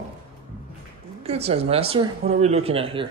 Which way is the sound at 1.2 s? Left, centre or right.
Centre.